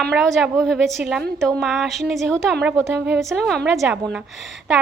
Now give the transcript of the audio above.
আমরাও যাব ভেবেছিলাম, তো মা আসেনি যেহেতু আমরা প্রথমে ভেবেছিলাম আমরা যাব না।